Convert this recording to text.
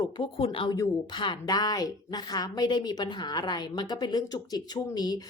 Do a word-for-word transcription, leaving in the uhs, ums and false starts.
พวกคุณเอาอยู่ผ่านได้นะคะไม่ได้มีปัญหาอะไร มันก็เป็นเรื่องจุกจิกช่วงนี้